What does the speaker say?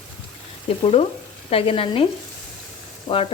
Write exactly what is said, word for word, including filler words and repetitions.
ఇప్పుడు తగినన్ని వాటర్.